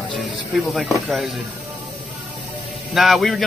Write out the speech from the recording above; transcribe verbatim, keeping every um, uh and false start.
Jesus, people think we're crazy. Nah, we were gonna.